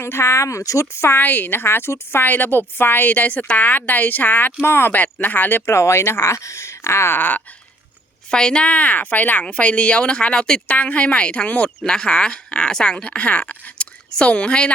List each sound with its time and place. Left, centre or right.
0.0 s speech: left
0.9 s a woman's voice: left
5.7 s speech: left
8.3 s speech: centre